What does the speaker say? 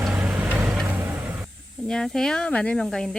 안녕하세요. 마늘명가인데요.